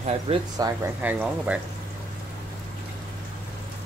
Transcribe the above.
Hybrid size khoảng 2 ngón các bạn.